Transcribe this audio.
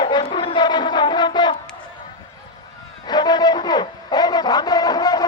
অতিথি বসেছে, উঠে তো। সম্মানিত অতিথি, এই যে ঝান্ডা।